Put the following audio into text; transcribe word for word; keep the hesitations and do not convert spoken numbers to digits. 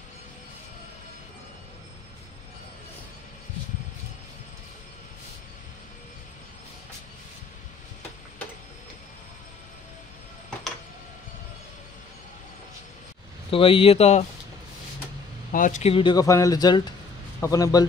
तो भाई ये था आज की वीडियो का फाइनल रिजल्ट। अपने बल्ब।